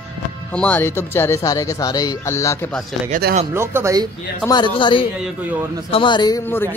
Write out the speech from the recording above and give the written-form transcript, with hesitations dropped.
हमारे तो बेचारे सारे के सारे ही अल्लाह के पास चले गए थे। हम लोग तो भाई हमारे तो सारी ये कोई और नस्ल हमारी मुर्गी।